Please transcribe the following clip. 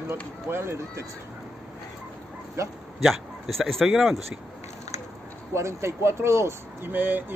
Voy a leer el texto. ¿Ya? Ya, estoy grabando, sí. 44.2 y me